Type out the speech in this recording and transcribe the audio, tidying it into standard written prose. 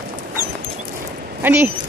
Allez.